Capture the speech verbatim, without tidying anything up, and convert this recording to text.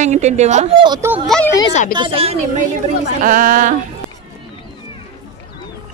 Ang intindi mo? Opo, ito, gayo yun. Sabi ko sa'yo, may libreng isang. Ah.